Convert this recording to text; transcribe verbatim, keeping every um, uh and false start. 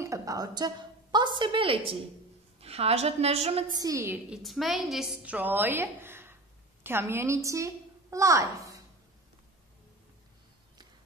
About possibility، حاجة تنجم تصير. It may destroy community life.